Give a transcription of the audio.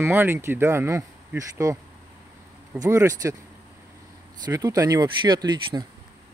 Маленький, да, ну и что? Вырастет. Цветут они вообще отлично.